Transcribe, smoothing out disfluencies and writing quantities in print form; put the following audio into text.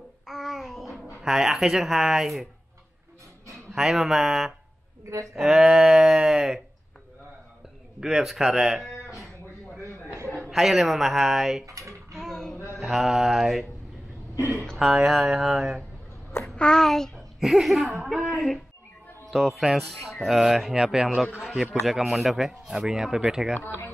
हाय आखाइजों हाय हाय मामा। ए ग्रेप्स खा रहा है। हाय हेलो मामा, हाय हाय हाय हाय हाय हाय। तो फ्रेंड्स यहाँ पे हम लोग ये पूजा का मंडप है, अभी यहाँ पे बैठेगा।